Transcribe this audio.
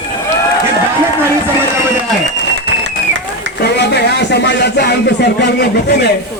हे दानत माळी समाजामध्ये आहे. तेव्हा आता ह्या समाजाचा अंत सरकारने बघू नये.